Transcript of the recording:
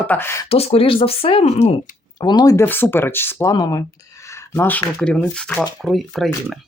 То, скоріш за все, ну, воно йде всупереч з планами нашого керівництва країни.